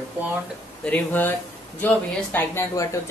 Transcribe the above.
Pond, river, जो भी है स्टैग्नेंट वाटर।